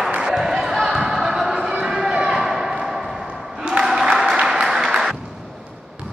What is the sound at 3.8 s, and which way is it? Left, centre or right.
Applause, centre.